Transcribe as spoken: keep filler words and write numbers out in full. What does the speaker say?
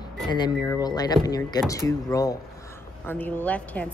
And then mirror will light up and you're good to roll. On the left-hand